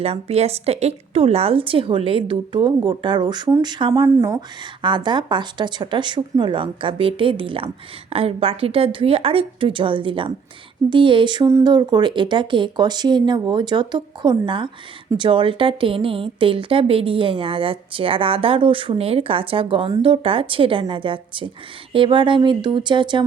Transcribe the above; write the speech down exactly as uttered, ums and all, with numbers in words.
পেঁয়াজটা একটু লালচে হলে দুটো গোটা রসুন, সামান্য আদা, পাঁচটা ছটা শুকনো লঙ্কা বেটে দিলাম। আর বাটিটা ধুয়ে আরেকটু জল দিলাম। দিয়ে সুন্দর করে এটাকে কষিয়ে নেব যতক্ষণ না জলটা টেনে তেলটা বেরিয়ে না যাচ্ছে আর আদা রসুনের কাঁচা গন্ধটা ছেড়ে না যাচ্ছে। এবার আমি দু চা চামচ।